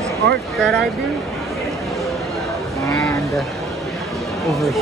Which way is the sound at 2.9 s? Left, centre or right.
Centre.